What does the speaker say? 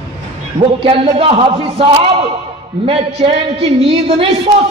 वो कहने लगा, हाफिज साहब मैं चैन की नींद नहीं सो।